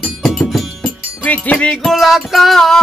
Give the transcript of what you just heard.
পৃথিবী গোলাকার।